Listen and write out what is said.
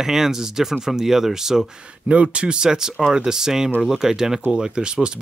Hands is different from the others, so no two sets are the same or look identical, like they're supposed to be.